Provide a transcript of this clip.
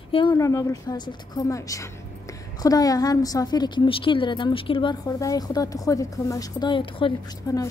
یا الله ابوالفضل تو کمکش. خدایا هر مسافری که مشکل داره، در مشکل برخورده، ای خدا تو خودت کمکش، خدایا تو خودت پشت پناهش.